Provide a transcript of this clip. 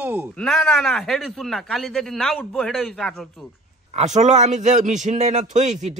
না না না, হেডি চুর না, কালি যেটি না উঠবো হেডা হইছে আসল চুর। আসলে আমি যে মেশিনটা এনে থইছি।